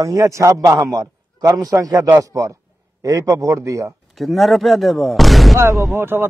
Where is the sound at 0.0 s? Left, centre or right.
Right.